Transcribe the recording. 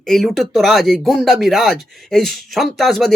এই লুটোত্ত রাজ, এই গুন্ডামি রাজ, এই সন্ত্রাসবাদী।